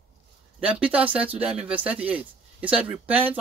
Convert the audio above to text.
Then Peter said to them in verse 38, he said, "Repent.